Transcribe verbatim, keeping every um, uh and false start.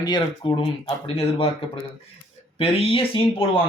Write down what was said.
அரங்கேறக்கூடும் அப்படின்னு எதிர்பார்க்கப்படுகிறது. பெரிய சீன் போடுவாங்க.